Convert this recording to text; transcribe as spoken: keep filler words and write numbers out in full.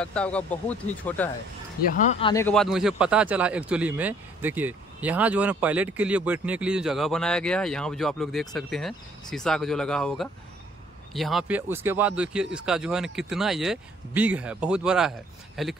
लगता होगा बहुत ही छोटा है। यहाँ आने के बाद मुझे पता चला एक्चुअली में, देखिए यहाँ जो है ना पायलट के लिए बैठने के लिए जो जगह बनाया गया है, यहाँ जो आप लोग देख सकते हैं शीशा का जो लगा होगा यहाँ पे। उसके बाद देखिए इसका जो है ना कितना ये बिग है, बहुत बड़ा है। हेलीकॉप्टर।